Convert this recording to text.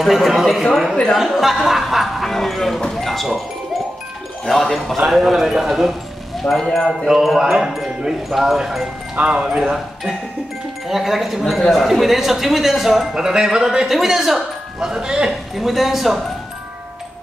Te estaba esperando. Me daba tiempo, caso. Me daba tiempo pasar. Ah, la ventaja tú. Vaya, no, va, Luis va a dejar. Ah, es verdad. Calla, calla, que estoy muy tenso, estoy muy tenso, estoy muy tenso. Mátate, mátate. Estoy muy tenso. Mátate. Estoy muy tenso.